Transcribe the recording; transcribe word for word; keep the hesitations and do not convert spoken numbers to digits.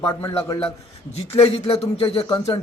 डिपार्टमेंटा कडल्यान जितले जितले तुमचे जे कन्सर्न.